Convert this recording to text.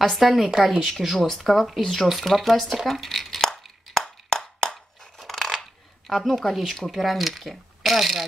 Остальные колечки из жесткого пластика. Одно колечко у пирамидки прозрачное.